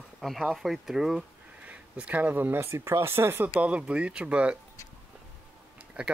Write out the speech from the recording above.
I'm halfway through. It's kind of a messy process with all the bleach, but I got